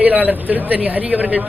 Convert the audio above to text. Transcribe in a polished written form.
செயலாளர் திருத்தணி ஹரி அவர்கள்.